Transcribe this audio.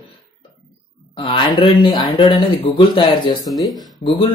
Android అనేది Google తయారు చేస్తుంది. గూగుల్.